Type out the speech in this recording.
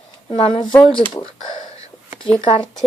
Mamy Wolfsburg. Dwie karty.